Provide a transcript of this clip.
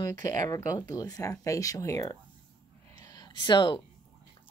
Could ever go through is have facial hair. So.